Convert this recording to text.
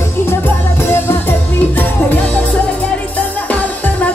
Ինը բարաձևը էդլի, Հայատացը երիտանա արտանա։